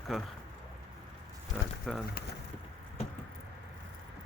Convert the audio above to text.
Tak, ten.